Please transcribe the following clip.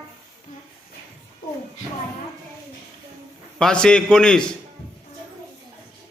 519.